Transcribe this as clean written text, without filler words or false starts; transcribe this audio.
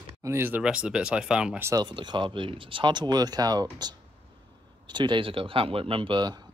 And these are the rest of the bits I found myself at the car boot. It's hard to work out. It's 2 days ago, I can't remember.